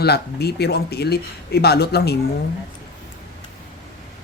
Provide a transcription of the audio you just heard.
Latbi, pero ang tiil ibalot lang nimo.